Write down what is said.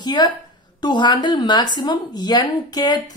Here to handle maximum nk threads.